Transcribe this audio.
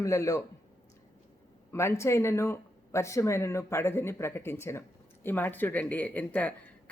మంచైనను వర్షమైనను పడదని ప్రకటించెను. ఈ మాట చూడండి ఎంత.